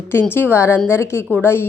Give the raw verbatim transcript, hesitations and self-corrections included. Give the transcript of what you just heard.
గుర్తించి వారందరికీ కూడా.